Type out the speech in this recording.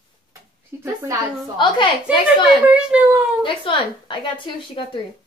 She took my sad song. Okay, next one. Marshmallow. Next one. I got 2, she got 3.